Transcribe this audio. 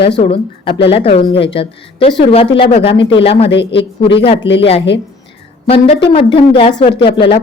सोडून आपल्याला तळून घ्यायच्यात. तर सुरुवातीला बघा, मी तेलामध्ये एक पुरी घातलेली आहे. मंद ते मध्यम गॅसवरती आपल्याला.